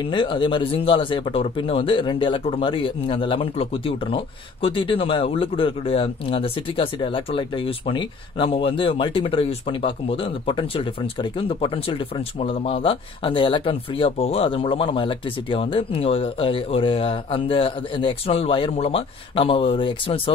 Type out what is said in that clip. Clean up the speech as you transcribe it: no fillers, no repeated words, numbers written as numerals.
பின்னு, அதே மாதிரி ஜிங்கால செய்யப்பட்ட ஒரு பின்னை வந்து ரெண்டு எலக்ட்ரோடு மாதிரி அந்த லெமனுக்குள்ள குத்தி விட்டுறணும். குத்திட்டு நம்ம உள்ளுக்குள்ள இருக்கக்கூடிய அந்த சிட்ரிக் ஆசிட் எலக்ட்ரோலைட்டை யூஸ் பண்ணி நம்ம வந்து மல்டிமீட்டரை யூஸ் பண்ணி பார்க்கும்போது அந்த பொட்டன்ஷியல் டிஃபரன்ஸ் கிடைக்கும். இந்த பொட்டன்ஷியல் டிஃபரன்ஸ் மூலமாக தான் அந்த எலக்ட்ரான் ஃப்ரீயாக போகும். அதன் மூலமாக நம்ம எலக்ட்ரிசிட்டியை வந்து ஒரு அந்த எக்ஸ்டர்னல் வயர் மூலமாக நம்ம ஒரு எக்ஸ்டர்னல்.